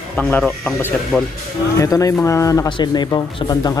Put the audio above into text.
Panglaro, pang basketball. Ito na yung mga nakasale na ibaw sa bandang.